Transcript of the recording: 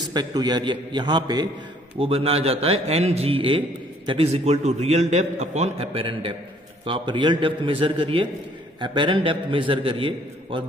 Respect to यार यहाँ पे वो बनाया जाता है NGA, that is equal to real depth upon apparent depth. तो आप real depth measure करिए, apparent depth measure करिए और।